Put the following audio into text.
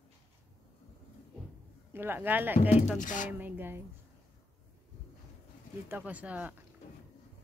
Gala-gala guys pag tayo may guys. Dito ako sa.